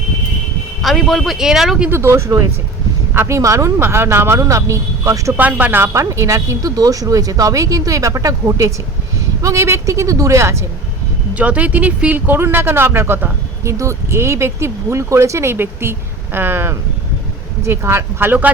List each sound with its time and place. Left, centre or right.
0.8 s speech: centre
1.9 s speech: right
5.4 s speech: right
5.9 s speech: right
11.3 s speech: centre